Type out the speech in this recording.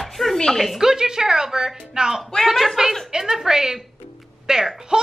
For me. Okay, scoot your chair over. Now, put your face in the frame. There. Hold.